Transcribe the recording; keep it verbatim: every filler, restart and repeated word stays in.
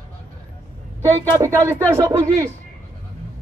Και οι καπιταλιστές όπου γης.